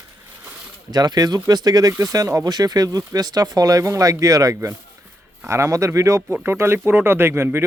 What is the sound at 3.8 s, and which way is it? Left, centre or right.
Speech, right.